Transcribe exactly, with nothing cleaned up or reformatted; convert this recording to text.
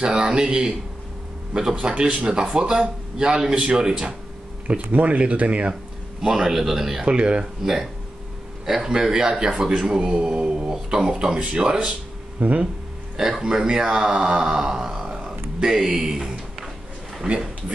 Ξανανοίγει με το που θα κλείσουν τα φώτα για άλλη μισή ωρίτσα. Okay. Μόνο η λεντοταινία. Μόνο η λεντοταινία. Πολύ ωραία. Ναι. Έχουμε διάρκεια φωτισμού οκτώ με οκτώ και μισή ώρες. Mm-hmm. Έχουμε μία day, μία